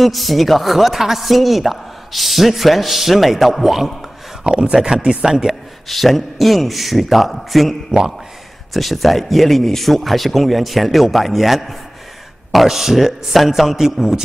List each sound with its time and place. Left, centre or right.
0.0 s a woman's voice: centre
4.5 s a man's voice: right
5.9 s a woman's voice: centre
8.7 s a woman's voice: centre